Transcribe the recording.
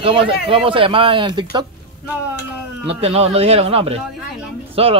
¿Cómo se llamaba en el TikTok? No, no, no. No dijeron el nombre. No dije nombre. Solo.